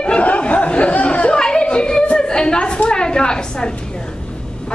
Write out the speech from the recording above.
Why did you do this? And that's why I got sent here.